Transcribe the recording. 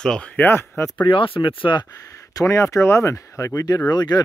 So yeah, that's pretty awesome. It's 20 after 11. Like, we did really good.